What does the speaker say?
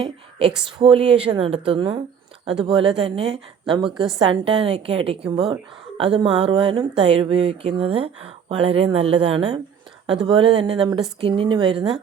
Exfoliation നടത്തുന്നു. അതുപോലെ തന്നെ നമുക്ക് സൺ ടാനൊക്കെ അടിക്കുമ്പോൾ അത് മാറുവാനും തൈര് ഉപയോഗിക്കുന്നത് വളരെ നല്ലതാണ്. അതുപോലെ തന്നെ നമ്മുടെ സ്കിന്നിന് വരുന്ന.